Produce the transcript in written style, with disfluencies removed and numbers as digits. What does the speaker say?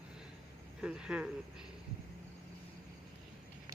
ห่างๆ